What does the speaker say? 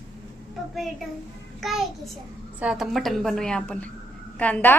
पप्पा, काय किशा? चला, आता मटण बनवूया आपण. कांदा.